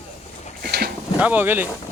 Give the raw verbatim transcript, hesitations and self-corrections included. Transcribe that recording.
काय भाव गेले?